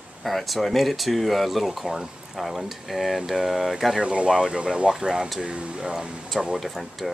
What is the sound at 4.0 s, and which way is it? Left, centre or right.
Speech, right.